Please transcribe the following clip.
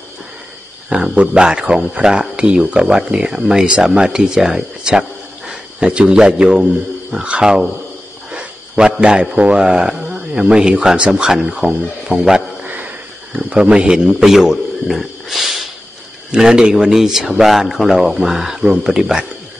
บทบาทของพระที่อยู่กับวัดเนี่ยไม่สามารถที่จะชักจูงญาติโยมเข้า วัดได้เพราะว่า ไม่เห็นความสำคัญของวัด เพราะไม่เห็นประโยชน์นะ นั้นเองวันนี้ชาวบ้านของเราออกมาร่วมปฏิบัติ